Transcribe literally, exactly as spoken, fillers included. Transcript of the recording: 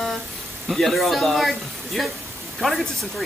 Yeah, they're all dogs. Some are You, Connor gets this in three.